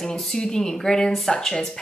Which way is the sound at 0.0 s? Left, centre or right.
Centre.